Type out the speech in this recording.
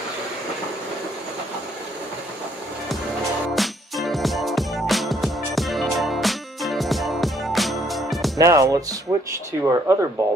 Now let's switch to our other ball